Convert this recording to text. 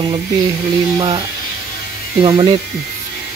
Lebih 5 menit.